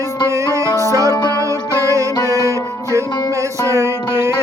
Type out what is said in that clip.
Sardı beni, gelmeseydi.